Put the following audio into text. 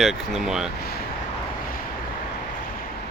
Ніяких немає.